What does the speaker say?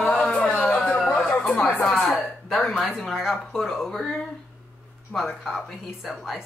Oh my god, that reminds me when I got pulled over by the cop and he said license.